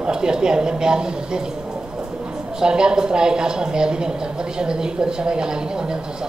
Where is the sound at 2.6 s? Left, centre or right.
Centre.